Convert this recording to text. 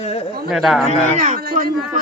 แม่ดาเอามา คน